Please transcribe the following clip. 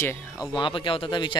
अब वहाँ पर क्या होता था, बेचारे।